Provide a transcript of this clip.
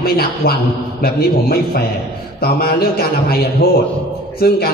ไม่นับวันแบบนี้ผมไม่แฟร์ต่อมาเรื่องการอภัยโทษซึ่งการ